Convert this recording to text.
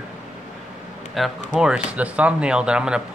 And of course, the thumbnail that I'm going to